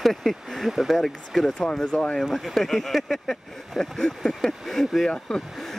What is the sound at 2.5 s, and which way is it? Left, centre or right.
Speech, centre.